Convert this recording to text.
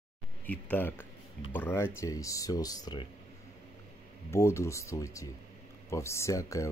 Итак, братья и сестры, бодрствуйте во всякое.